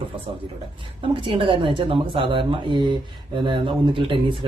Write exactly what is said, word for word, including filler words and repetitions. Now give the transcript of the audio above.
റിഫ്ലക്സോളജിയിലൂടെ. നമുക്ക് ചെയ്യേണ്ട കാര്യം എന്ന് വെച്ചാൽ, നമുക്ക് സാധാരണ ഈ എന്നാ, ഒന്നുകിൽ ടെന്നീസ്.